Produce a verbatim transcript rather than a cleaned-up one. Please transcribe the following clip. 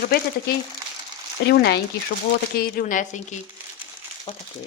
Зробити такий рівненький, щоб було такий рівнесенький. Отакий.